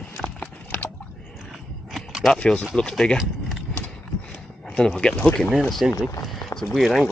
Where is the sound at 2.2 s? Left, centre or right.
Centre.